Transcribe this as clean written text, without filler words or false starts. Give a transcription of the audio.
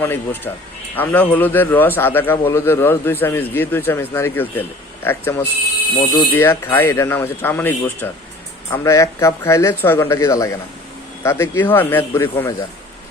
Turmeric booster. আমরা হলুদের রস, আধা কাপ হলুদের রস, 2 চামচ ঘি, 2 চামচ নারিকেল তেল, 1 চামচ মধু দিয়া খাই। এটার নাম হচ্ছে টার্মারিক বুস্টার। আমরা 1 কাপ খাইলে 6 ঘন্টা খিদা লাগে না। তাতে কি হয়, মেদভুঁড়ি কমে যায়।